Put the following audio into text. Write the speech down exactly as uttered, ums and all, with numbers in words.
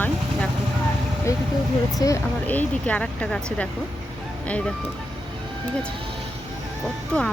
দেখো এইদিকেও ধরেছে, আবার এই দিকে আর একটা গাছে দেখো, এই দেখো, ঠিক আছে, কত।